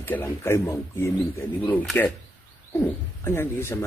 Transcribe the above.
Kɛla nkai man kuye min kɛ nibro kɛ. An y'an digi sama.